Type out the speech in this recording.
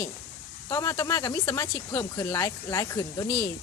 ต่อมาต่อมาก็มีสมาชิกเพิ่มขึ้นหลายหลายขึ้นตัวนี้